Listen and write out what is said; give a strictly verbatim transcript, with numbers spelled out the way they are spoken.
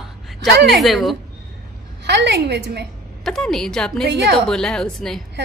Japanese है वो। हर language में? पता नहीं, जापानीज में तो बोला है उसने।